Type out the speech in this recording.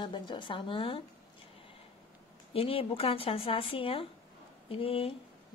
Bentuk sama. Ini bukan translasi ya. Ini.